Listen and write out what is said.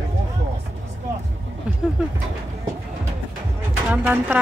Anda.